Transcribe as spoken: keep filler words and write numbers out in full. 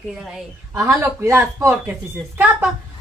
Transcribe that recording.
Cuidar a ella. Ajá, lo cuidas, porque si se escapa,